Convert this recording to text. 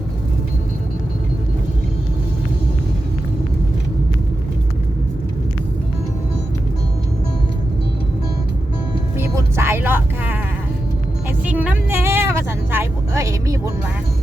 มีบุญสายเลาะค่ะ ให้สิ่งน้ำแน่ว่าสันสายบุญเอ้ยมีบุญวะ